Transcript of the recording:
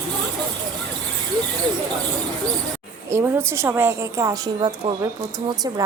এবার হচ্ছে সবাই একে একে আশীর্বাদ করবে। প্রথম হচ্ছে।